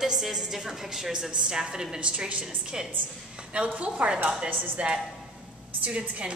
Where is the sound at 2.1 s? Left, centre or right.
Right.